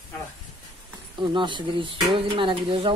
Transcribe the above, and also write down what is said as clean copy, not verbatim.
O nosso delicioso e maravilhoso.